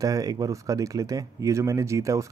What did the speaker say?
है एक बार उसका देख लेते हैं। ये जो मैंने जीता है उसका।